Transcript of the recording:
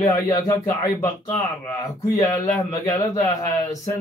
Ayaa ka kacay baqaar ku yaala magaalada.